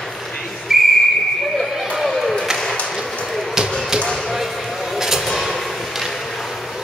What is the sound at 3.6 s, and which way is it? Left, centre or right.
Basketball bounce, centre.